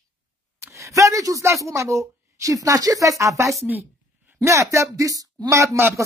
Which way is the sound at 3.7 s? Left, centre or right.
Right.